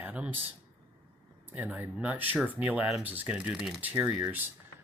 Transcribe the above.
Adams. And I'm not sure if Neal Adams is going to do the interiors.